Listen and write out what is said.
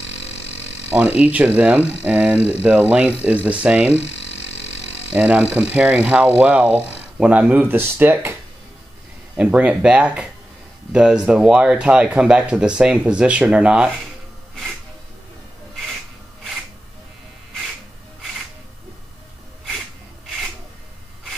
on each of them, and the length is the same. And I'm comparing how well, when I move the stick and bring it back, does the wire tie come back to the same position or not.